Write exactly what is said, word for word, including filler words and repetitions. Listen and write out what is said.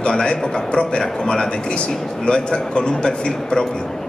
A las épocas prósperas como a las de crisis, lo es con un perfil propio.